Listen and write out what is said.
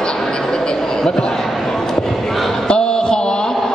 ไม่เป็นไร เออขอ